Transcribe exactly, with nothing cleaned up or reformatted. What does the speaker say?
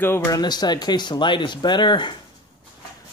Go over on this side in case the light is better.